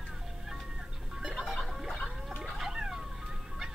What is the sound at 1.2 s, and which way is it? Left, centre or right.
Music, centre.